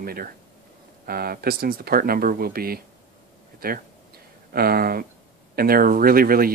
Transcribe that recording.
Pistons. The part number will be right there. And they're really, really